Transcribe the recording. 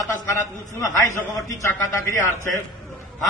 Պատասխանատվությունը հայ ժողովրդի ճակատագրի առջև։